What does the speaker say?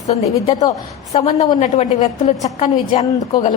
విద్యతో సంబంధం ఉన్నటువంటి వ్యక్తులు చక్కని విజయాన్ని అందుకోగలుగుతారు.